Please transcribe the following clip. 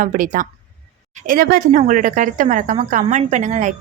அப்படி தான். இதை பற்றின உங்களோட கருத்தை மறக்காமல் கமெண்ட் பண்ணுங்கள், லைக்.